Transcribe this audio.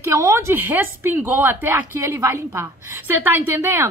Que onde respingou até aqui, ele vai limpar. Você tá entendendo?